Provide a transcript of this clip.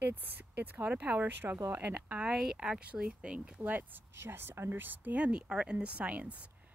It's called a power struggle, and I actually think let's just understand the art and the science.